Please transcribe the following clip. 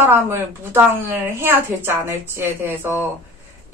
사람을 무당을 해야 될지 안 할지에 대해서.